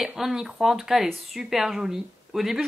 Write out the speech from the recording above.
On y croit, en tout cas elle est super jolie. Au début je